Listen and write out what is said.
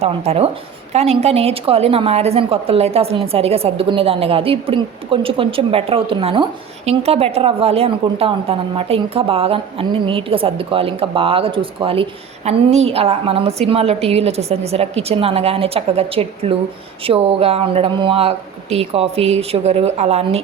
ఉంటారు. కానీ ఇంకా నేర్చుకోవాలి. నా మ్యారేజ్ అయిన కొత్తల్లో అయితే అసలు నేను సరిగా సర్దుకునేదాన్ని కాదు. ఇప్పుడు కొంచెం కొంచెం బెటర్ అవుతున్నాను. ఇంకా బెటర్ అవ్వాలి అనుకుంటా ఉంటాను అనమాట. ఇంకా బాగా అన్నీ నీట్గా సర్దుకోవాలి, ఇంకా బాగా చూసుకోవాలి అన్నీ. అలా మనము సినిమాల్లో, టీవీలో చూస్తాం చూసారా, కిచెన్ అనగానే చక్కగా చెట్లు షోగా ఉండడము, ఆ tea, coffee, sugar అలా అన్నీ.